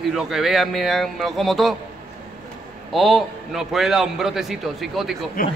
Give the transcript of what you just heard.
Y lo que vean me lo como todo. O nos puede dar un brotecito psicótico.